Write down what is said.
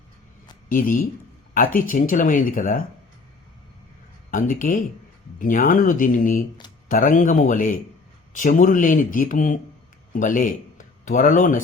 ఇది అతి చంచలమైనది కదా. అందుకే జ్ఞానులు దీనిని తరంగము వలె, చమురు లేని దీపం వలె త్వరలో.